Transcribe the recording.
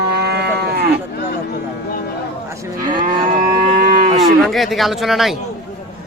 80 ভাঙ্গে এদিকে আলোচনা নাই।